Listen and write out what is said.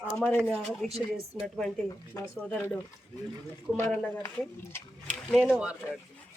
ఆమరణ దీక్ష చేస్తున్నటువంటి మా సోదరుడు కుమారన్న గారికి నేను.